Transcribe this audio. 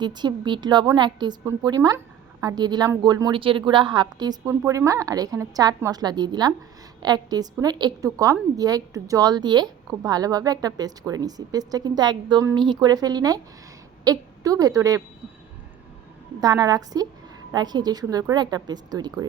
দিচ্ছি বিট লবণ 1 স্পুন পরিমাণ, আর দিয়ে দিলাম গোলমরিচের গুঁড়া হাফ টি স্পুন পরিমাণ, আর এখানে চাট মশলা দিয়ে দিলাম 1 স্পুনের একটু কম। দিয়ে একটু জল দিয়ে খুব ভালোভাবে একটা পেস্ট করে নিছি। পেস্টটা কিন্তু একদম মিহি করে ফেলি নাই, একটু ভেতরে দানা রাখছি, রাখিয়ে যে সুন্দর করে একটা পেস্ট তৈরি করে।